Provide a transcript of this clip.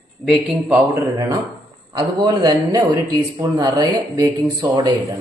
Baking powder ഇടണം. അതുപോലെ തന്നെ 1 ടീസ്പൂൺ നിറയെ ബേക്കിംഗ് സോഡ ഇടണം.